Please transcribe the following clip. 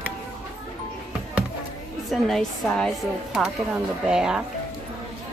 It's a nice size little pocket on the back.